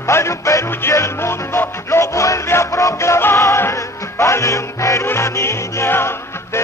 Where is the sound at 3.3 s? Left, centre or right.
Left.